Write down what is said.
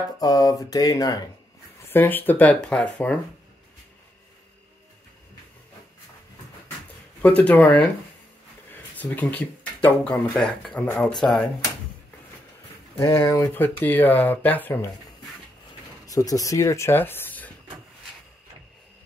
Of day 9. Finish the bed platform. Put the door in so we can keep dog on the back, on the outside. And we put the bathroom in. So it's a cedar chest.